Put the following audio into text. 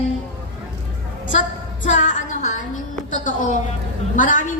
Sa ano ha, yung totoo, marami.